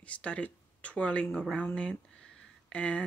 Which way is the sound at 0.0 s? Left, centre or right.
Centre.